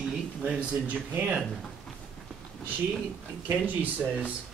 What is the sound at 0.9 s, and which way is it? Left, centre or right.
Speech, right.